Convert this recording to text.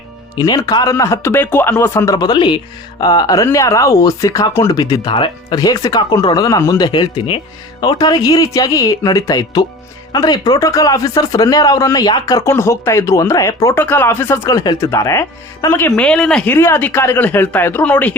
ಇನ್ನೇನು ಕಾರನ್ನ ಹತ್ತಬೇಕು ಅನ್ನುವ ಸಂದರ್ಭದಲ್ಲಿ ರನ್ಯಾ ರಾವ್ ಸಿಕ್ಕಾಕೊಂಡು ಬಿದ್ದಿದ್ದಾರೆ. ಅದು ಹೇಗೆ ಸಿಕ್ಕಾಕೊಂಡ್ರು ಅನ್ನೋದು ನಾನು ಮುಂದೆ ಹೇಳ್ತೀನಿ. ಒಟ್ಟಾರೆ ಈ ರೀತಿಯಾಗಿ ನಡೀತಾ ಇತ್ತು. ಅಂದ್ರೆ ಈ ಪ್ರೋಟೋಕಾಲ್ ಆಫೀಸರ್ಸ್ ರನ್ಯಾ ರಾವ್ರನ್ನ ಯಾಕೆ ಕರ್ಕೊಂಡು ಹೋಗ್ತಾ ಇದ್ರು ಅಂದ್ರೆ, ಪ್ರೋಟೋಕಾಲ್ ಆಫೀಸರ್ಸ್ಗಳು ಹೇಳ್ತಿದ್ದಾರೆ, ನಮಗೆ ಮೇಲಿನ ಹಿರಿಯ ಅಧಿಕಾರಿಗಳು ಹೇಳ್ತಾ ಇದ್ರು ನೋಡಿ.